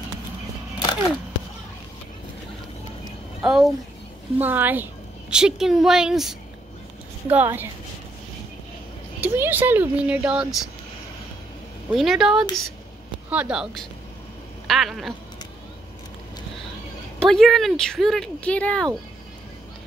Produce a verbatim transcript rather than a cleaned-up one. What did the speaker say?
Oh my chicken wings. God. Do you sell wiener dogs? Wiener dogs? Hot dogs. I don't know. But you're an intruder, get out.